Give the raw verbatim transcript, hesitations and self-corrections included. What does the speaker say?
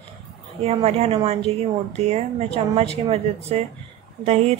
ये हमारी हनुमान जी की मूर्ति है। मैं चम्मच की मदद से दही।